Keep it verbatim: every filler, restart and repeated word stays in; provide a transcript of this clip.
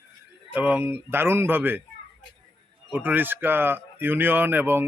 এবং দারুণভাবে autorickshaw union এবং।